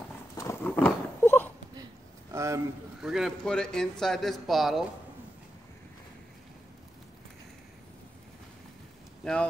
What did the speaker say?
We're going to put it inside this bottle. Now,